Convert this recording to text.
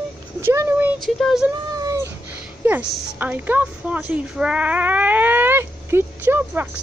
January 2009. Yes, I got 43. Good job, Rockstar.